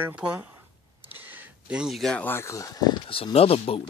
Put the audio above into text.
Pump. Then you got like it's another boat.